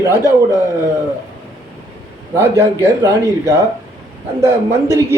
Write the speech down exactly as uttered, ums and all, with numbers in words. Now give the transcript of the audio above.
ராஜாவோட ராஜா இருக்கார், ராணி இருக்கா. அந்த மந்திரிக்கு.